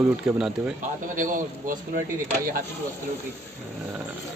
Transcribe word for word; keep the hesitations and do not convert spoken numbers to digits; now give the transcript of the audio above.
उठ के बनाते हुए। हाथ में देखो वस्कुलरिटी दिखाई, हाथ की वस्कुलरिटी।